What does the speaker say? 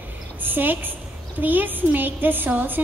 Sixth, please make the souls.